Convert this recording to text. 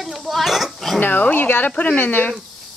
In the water? No, you got to put them in there.